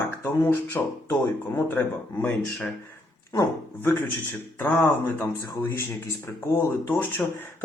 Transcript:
Тому що той, кому треба менше, ну, виключивши травми, там, психологічні якісь приколи тощо,